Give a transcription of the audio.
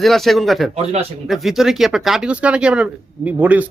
জেলা সেগুন কাঠের। অরিজিনাল সেগুন। এটা ভিতরে কি আপনার কাঠ ইউজ করেন নাকি আপনার বোর্ড ইউজ?